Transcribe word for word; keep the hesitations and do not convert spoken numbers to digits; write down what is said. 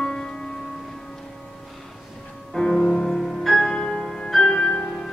(no speech)